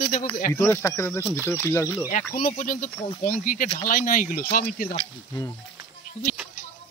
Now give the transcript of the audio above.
দেখো ভিতরের স্ট্রাকচারটা দেখুন, ভিতরের পিলারগুলো এখনো পর্যন্ত কংক্রিটে ঢালাই নাই, এগুলো সব ইটের গাঁথনি। শুধু।